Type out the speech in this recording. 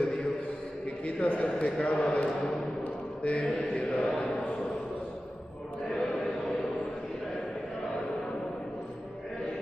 De Dios, que quitas el pecado del mundo, ten piedad de nosotros.